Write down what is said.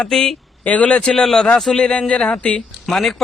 হাতি এগুলো ছিল লোধাশুলি রেঞ্জের হাতি। মানিক।